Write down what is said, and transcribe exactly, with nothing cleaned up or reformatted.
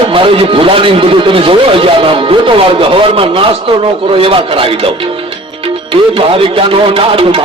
મારે જે ભૂલાની બધું તમે જોવો, હજી આમ ગોટો વાળો, હવારમાં નાસ્તો ન કરો એવા કરાવી દઉં. એ દ્વારિકાનો નાથ.